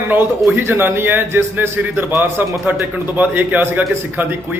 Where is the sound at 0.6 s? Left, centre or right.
Right.